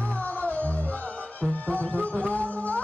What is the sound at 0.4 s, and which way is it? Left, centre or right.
Music, left.